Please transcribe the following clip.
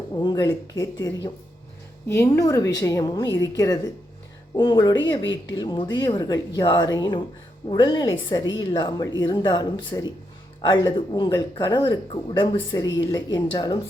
உங்களுக்கே தெரியும். இன்னொரு விஷயமும் இருக்கிறது. உங்களுடைய வீட்டில் முதியவர்கள் யாரேனும் உடல்நிலை சரியில்லாமல் இருந்தாலும் சரி, அல்லது உங்கள் கணவருக்கு உடம்பு சரியில்லை என்றாலும்.